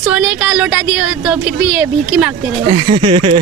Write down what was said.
सोने का लोटा दिए तो फिर भी ये भीख ही मांगते रहे।